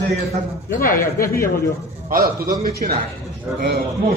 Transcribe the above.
Ja, várjál, de hülye vagyok. Hallod, tudod, mit csinálj? Most.